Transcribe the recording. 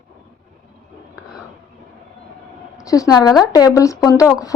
చూస్తున్నారు కదా, టేబుల్ స్పూన్తో ఒక